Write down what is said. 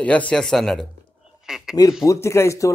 Yes yes అన్నాడు. మీరు పూర్తి క్రైస్తవులు.